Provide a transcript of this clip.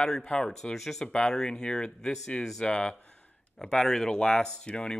Battery powered, so there's just a battery in here. This is a battery that'll last, you know,